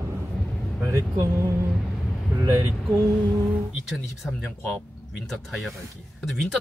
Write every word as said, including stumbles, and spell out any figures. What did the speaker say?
Let it go, let it go. 이천이십삼 년 과업 winter 타이어 갈기. 근데 winter.